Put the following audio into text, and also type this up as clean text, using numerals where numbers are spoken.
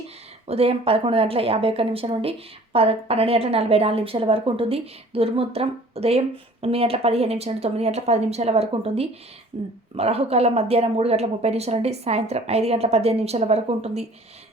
ఉదయం 11 గంటల 51 నిమిషాల నుండి 12 గంటల 44 నిమిషాల వరకు ఉంటుంది. దుర్ముహూర్తం ఉదయం 8 గంటల 15 నిమిషాల నుండి 9 గంటల 10 నిమిషాల వరకు ఉంటుంది. రాహుకాలం మధ్యాహ్నం 3 గంటల 30 నిమిషాల నుండి సాయంత్రం 5 గంటల 18 నిమిషాల వరకు ఉంటుంది.